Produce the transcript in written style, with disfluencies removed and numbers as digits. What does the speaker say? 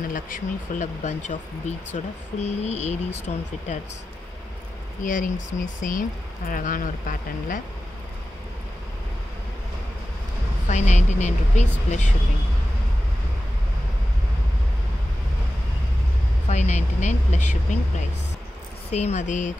Lakshmi ஃபுல்லாக bunch of பீட்ஸோட fully AD stone fitteds. இயரிங்ஸுமே same அழகான ஒரு பேட்டர்னில் ₹599 plus shipping. 599 plus shipping price. Same அதே.